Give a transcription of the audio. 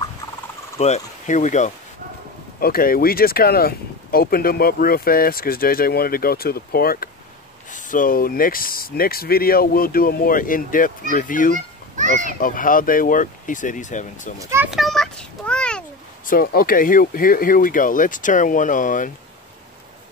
But here we go. Okay, we just kind of opened them up real fast because JJ wanted to go to the park. So next video we'll do a more in-depth review of how they work. He said he's having so much fun. That's so much fun. So okay, here we go. Let's turn one on.